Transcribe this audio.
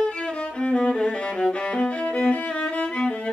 (no speech)